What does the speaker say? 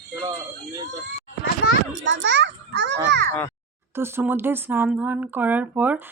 তো সমুদ্রে স্নান ধান করার পর।